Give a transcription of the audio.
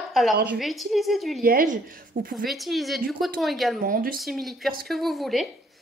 Alors, je vais utiliser du liège. Vous pouvez utiliser du coton également, du simili-cuir, ce que vous voulez.